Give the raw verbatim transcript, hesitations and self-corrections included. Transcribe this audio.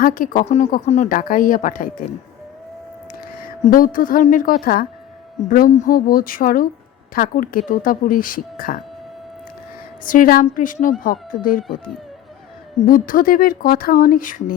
তাহাকে কখনো কখনো ডাকাইয়া পাঠাইতেন। বৌদ্ধ ধর্মের কথা ব্রহ্মবোধস্বরূপ ঠাকুরকে তোতাপুরীর শিক্ষা। শ্রীরামকৃষ্ণ ভক্তদের প্রতি বুদ্ধদেবের কথা অনেক শুনে।